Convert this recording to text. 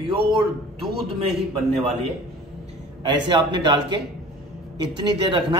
Pure दूध में ही बनने वाली है। ऐसे आपने डाल के इतनी देर रखना।